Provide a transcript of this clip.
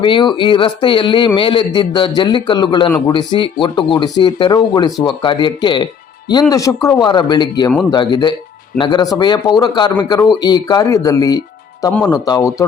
ಈ ರಸ್ತೆಯಲ್ಲಿ ಮೇಲೆದ್ದಿದ್ದ ಜಲ್ಲಿಕಲ್ಲುಗಳನ್ನು ಗುಡಿಸಿ ಒಟ್ಟುಗೂಡಿಸಿ ತೆರವುಗೊಳಿಸುವ ಕಾರ್ಯಕ್ಕೆ ಇಂದು ಶುಕ್ರವಾರ ಬೆಳಿಗ್ಗೆ ಮುಂದಾಗಿದೆ. ನಗರಸಭೆಯ ಪೌರ ಕಾರ್ಮಿಕರು ಈ ಕಾರ್ಯದಲ್ಲಿ ತಮ್ಮನ್ನು ತಾವು.